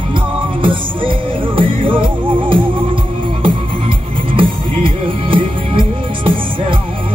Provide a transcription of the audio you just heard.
On the stereo, the engine makes the sound.